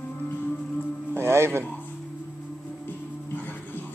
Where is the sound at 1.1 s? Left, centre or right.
Right.